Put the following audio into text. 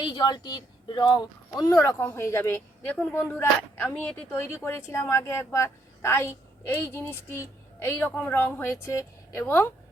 এই জলটির রং অন্যরকম হয়ে যাবে। দেখুন বন্ধুরা, আমি এটি তৈরি করেছিলাম আগে একবার, তাই এই জিনিসটি এই রকম রং হয়েছে এবং।